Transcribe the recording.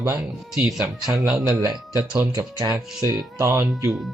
บ้าง ที่สำคัญเรานั่นแหละจะทนกับการสืบตอนอยู่